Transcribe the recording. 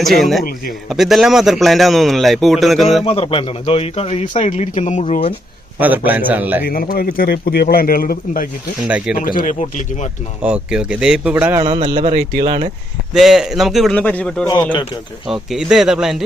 ചെയ്യുന്നത്. കൂടുതൽ ചെയ്യുന്നത്. അപ്പൊ ഇതെല്ലാം മദർ പ്ലാന്റ് ആണെന്ന് തോന്നുന്നല്ലേ ഇപ്പൊ വീട്ടിൽ നിൽക്കുന്നത്? മദർ പ്ലാന്റ് ആണ്. ഇതോ ഈ സൈഡിലിരിക്കുന്ന മുഴുവൻ മദർ പ്ലാന്റ്സ് ആണല്ലേ? അതിൽ നിന്നാണ് ഇപ്പൊ ചെറിയ പുതിയ പ്ലാന്റുകൾ ഉണ്ടാക്കിയിട്ട് ഉണ്ടാക്കിയെടുക്കുന്നത്. നമ്മൾ ചെറിയ പോട്ടിലേക്ക് മാറ്റണതാണ്. ഓക്കെ. ദേ ഇപ്പൊ ഇവിടെ കാണാൻ നല്ല വെറൈറ്റികളാണ്. ദേ നമുക്ക് ഇവിടുന്ന് പരിചയപ്പെട്ടു. ഓക്കെ. ഓക്കെ, ഇത് ഏതാ പ്ലാന്റ്?